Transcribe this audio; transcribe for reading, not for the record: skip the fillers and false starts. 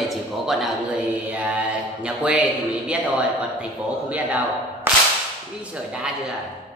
Chỉ có gọi là người nhà quê thì mới biết thôi, còn thành phố không biết đâu. Úi giời, đã chưa?